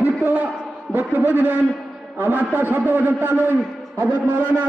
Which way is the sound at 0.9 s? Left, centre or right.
Right.